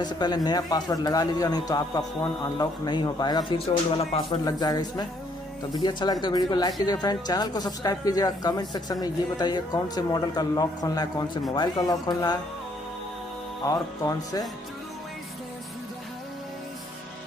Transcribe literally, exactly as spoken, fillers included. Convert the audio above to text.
से पहले नया पासवर्ड लगा लीजिएगा, नहीं तो आपका फ़ोन अनलॉक नहीं हो पाएगा, फिर से ओल्ड वाला पासवर्ड लग जाएगा इसमें। तो वीडियो अच्छा लगे तो वीडियो को लाइक कीजिएगा फ्रेंड, चैनल को सब्सक्राइब कीजिएगा। कमेंट सेक्शन में ये बताइए कौन से मॉडल का लॉक खोलना है, कौन से मोबाइल का लॉक खोलना है और कौन से।